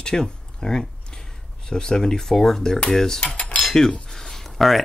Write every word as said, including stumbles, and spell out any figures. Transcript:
Two. All right. So seventy-four, there is two. All right.